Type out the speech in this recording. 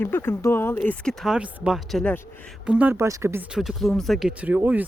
Bakın doğal eski tarz bahçeler. Bunlar başka, bizi çocukluğumuza getiriyor. O yüzden.